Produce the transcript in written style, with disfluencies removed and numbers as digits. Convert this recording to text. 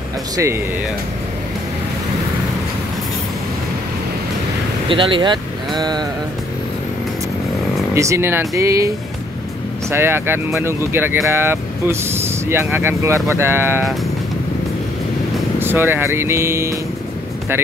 FC ya. Kita lihat di sini nanti saya akan menunggu kira-kira bus yang akan keluar pada sore hari ini dari.